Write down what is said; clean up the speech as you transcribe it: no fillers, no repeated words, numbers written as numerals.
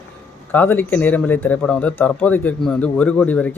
காதலிக்க நேரமில்லை திரைப்படம் வந்து தற்போதைக்கு வரைக்குமே வந்து 1 கோடி வரைக்கும்.